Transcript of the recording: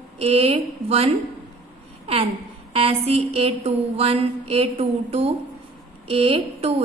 A1n, ऐसी a21, a22, a2।